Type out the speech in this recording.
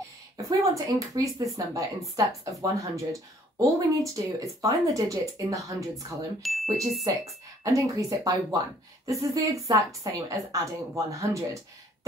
If we want to increase this number in steps of 100, all we need to do is find the digit in the hundreds column, which is 6, and increase it by 1. This is the exact same as adding 100.